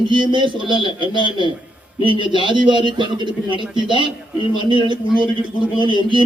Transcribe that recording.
எங்கேயுமே சொல்லல. என்னன்னு நீங்க ஜாதிவாரி கணக்கெடுப்பு நடத்தி தான் வன்னியர்களுக்கு உள்ஒதுக்கீடு கொடுக்கணும்னு எங்கேயும்.